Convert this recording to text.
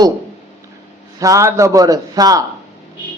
সা জবর সা।